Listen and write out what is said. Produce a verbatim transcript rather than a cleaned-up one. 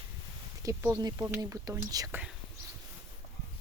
Такий повний-повний бутончик.